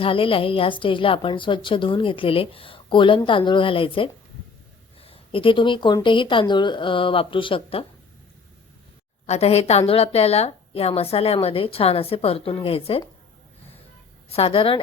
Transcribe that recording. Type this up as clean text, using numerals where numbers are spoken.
झालेलं आहे. या स्टेजला आपण स्वच्छ धुवून घेतलेले कोलम तांदूळ घालायचे. इथे तुम्ही कोणतेही तांदूळ वापरू शकता. आता हे तांदूळ आपल्याला या मसाल्यामध्ये छान असे परतून घ्यायचे. साधारण.